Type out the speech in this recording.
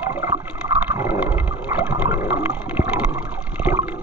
(no speech)